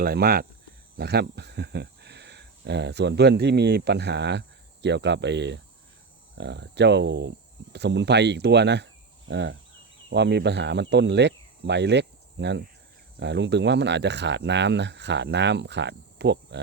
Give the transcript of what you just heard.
อะไรมากนะครับ ส่วนเพื่อนที่มีปัญหาเกี่ยวกับไอ้ เจ้าสมุนไพรอีกตัวนะ ว่ามีปัญหามันต้นเล็กใบเล็กงั้น ลุงตึงว่ามันอาจจะขาดน้ำนะขาดน้ำขาดพวก